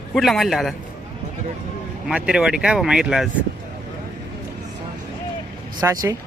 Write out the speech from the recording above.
कुठला माल दादा? म्हातेरेवाडी. काय भाव मागितला आज? 600.